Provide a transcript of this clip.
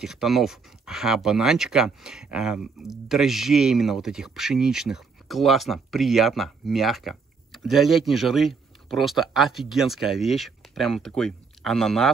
Этих тонов, ага, бананчика, дрожжей именно вот этих пшеничных. Классно, приятно, мягко. Для летней жары просто офигенская вещь. Прям такой ананас.